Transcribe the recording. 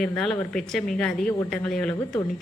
இருந்தால் அவர் பெற்ற மிக அதிக ஓட்டங்கள் எவ்வளவு?